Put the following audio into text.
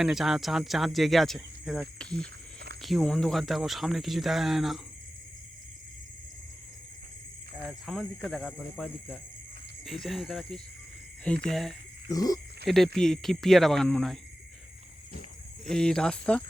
চাঁদ চাঁদ চাঁদ জেগে আছে। এটা কি কি অন্ধকার দেখো, সামনে কিছু দেখা যায় না। সামনের দিকটা দেখা, তোর এপারের দিকটা। এই যে। দেখাচ্ছিস। এই যে এটা কি পেয়ারা বাগান মনে হয়। এই রাস্তা।